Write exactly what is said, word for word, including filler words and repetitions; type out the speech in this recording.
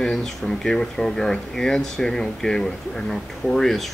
From Gawith Hoggarth and Samuel Gawith are notorious.